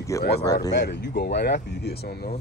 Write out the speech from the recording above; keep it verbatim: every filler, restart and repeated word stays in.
You get one right there. Automatic. You go right after you hit something though.